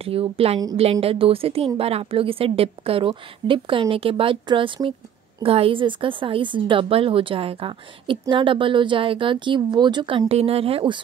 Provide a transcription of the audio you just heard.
रही हूँ ब्लेंडर 2 से 3 बार आप लोग इसे डिप करो। डिप करने के बाद trust me guys, इसका साइज़ डबल हो जाएगा। इतना डबल हो जाएगा कि वो जो कंटेनर है उस।